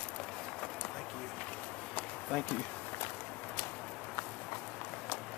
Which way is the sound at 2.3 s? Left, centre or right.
Centre.